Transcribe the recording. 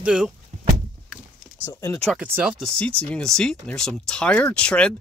Do. So in the truck itself, the seats, you can see there's some tire tread.